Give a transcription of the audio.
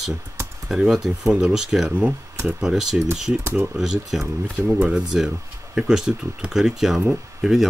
È arrivato in fondo allo schermo, cioè pari a 16, lo resettiamo, mettiamo uguale a 0. E questo è tutto. Carichiamo e vediamo.